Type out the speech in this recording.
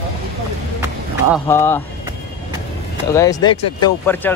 हाँ तो गाइस देख सकते हो ऊपर चढ़।